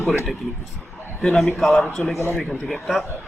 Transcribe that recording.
উপরেরটা ক্লিক করছি। দেন আমি কালারে চলে গেলাম, এখান থেকে একটা।